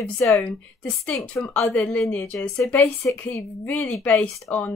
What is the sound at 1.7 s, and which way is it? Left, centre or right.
Speech, centre.